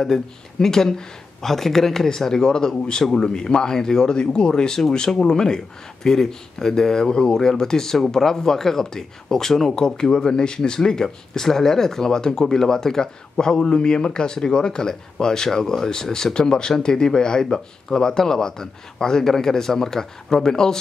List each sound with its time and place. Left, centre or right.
0.0 s speech: centre